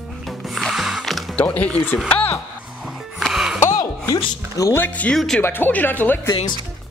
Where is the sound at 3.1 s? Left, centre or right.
Centre.